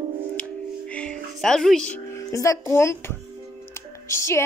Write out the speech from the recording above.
Сажусь за комп. Ще.